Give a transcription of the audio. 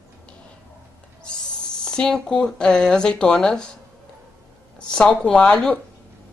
5 azeitonas, sal com alho.